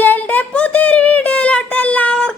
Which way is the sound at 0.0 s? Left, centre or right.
Centre.